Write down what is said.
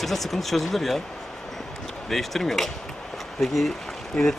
Sıkıntı çözülür ya. Değiştirmiyorlar. Peki.